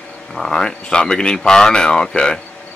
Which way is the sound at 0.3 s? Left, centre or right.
Centre.